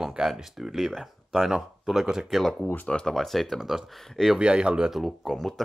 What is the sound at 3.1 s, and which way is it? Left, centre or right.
Speech, centre.